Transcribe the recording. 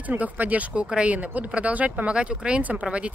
Митингах в поддержку Украины. Буду продолжать помогать украинцам проводить.